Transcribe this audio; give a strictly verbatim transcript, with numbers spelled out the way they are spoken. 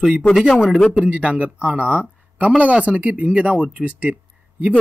So இப்போதைக்கு அவங்க ரெண்டு பேர் பிரிஞ்சிட்டாங்க. ஆனால் கமலஹாசனுக்கு இங்கே தான் ஒரு ட்விஸ்ட்டு. இவர்.